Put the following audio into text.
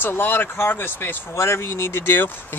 It's a lot of cargo space for whatever you need to do.